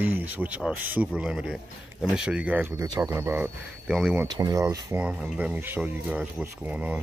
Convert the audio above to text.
These, which are super limited. Let me show you guys what they're talking about. They only want $20 for them, and let me show you guys what's going on.